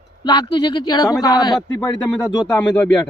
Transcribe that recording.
લાગતું છે કે ચેડે કોક તમે તો આ આવે. બત્તી પડી, તમે તો જોતા, અમે તો બેઠા.